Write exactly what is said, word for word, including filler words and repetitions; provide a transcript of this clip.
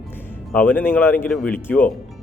അവനെ നിങ്ങളാരെങ്കിലും വിളിക്കുവോ?